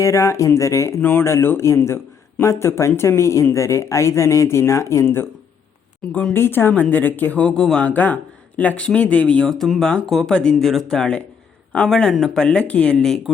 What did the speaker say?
ಫೇರಾ ಎಂದರೆ ನೋಡಲು ಎಂದು ಮತ್ತು ಪಂಚಮಿ ಎಂದರೆ ಐದನೇ ದಿನ ಎಂದು. ಗುಂಡೀಚಾ ಮಂದಿರಕ್ಕೆ ಹೋಗುವಾಗ ಲಕ್ಷ್ಮೀದೇವಿಯು ತುಂಬ ಕೋಪದಿಂದಿರುತ್ತಾಳೆ. ಅವಳನ್ನು ಪಲ್ಲಕ್ಕಿಯಲ್ಲಿ.